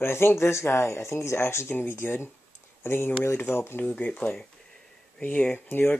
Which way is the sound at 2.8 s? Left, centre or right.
Left.